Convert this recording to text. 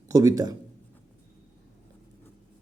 কবিতা।